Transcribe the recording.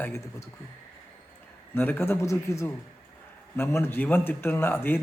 ಆಗಿದೆ ಬದುಕು, ನರಕದ ಬದುಕಿದು. ನಮ್ಮನ್ನು ಜೀವಂತಿಟ್ಟಲ್ಲ ಅದೇ.